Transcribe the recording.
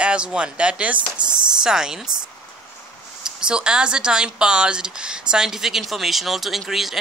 as one, that is science. So as the time passed, scientific information also increased.